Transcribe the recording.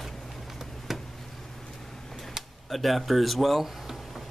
Adapter as well.